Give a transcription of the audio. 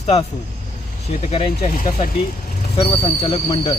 असून शेतकऱ्यांच्या हितासाठी सर्व संचालक मंडळ.